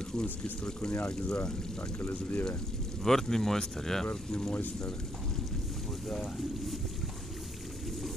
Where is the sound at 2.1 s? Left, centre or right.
Left.